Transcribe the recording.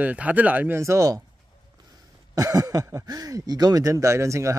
다들 알면서 이거면 된다 이런 생각.